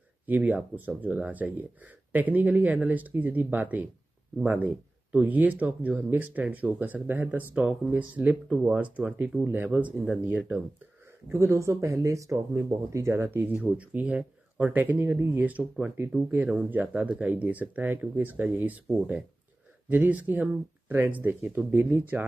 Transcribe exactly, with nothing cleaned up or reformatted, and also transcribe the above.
ये भी आपको समझना चाहिए। टेक्निकली एनालिस्ट की यदि बातें माने तो ये स्टॉक जो है mix trend show कर सकता है। The stock may slip towards twenty two levels in the near term, क्योंकि दोस्तों पहले स्टॉक में बहुत ही ज़्यादा तेज़ी हो चुकी है और टेक्निकली ये स्टॉक बाईस के राउंड जाता दिखाई दे सकता है, क्योंकि इसका यही सपोर्ट है। यदि इसकी हम ट्रेंड्स देखें तो डेली चार्ट।